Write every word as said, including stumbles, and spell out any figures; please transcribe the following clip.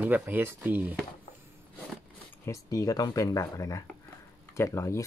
นี้แบบ HD HD ก็ต้องเป็นแบบอะไรนะ เจ็ดร้อยยี่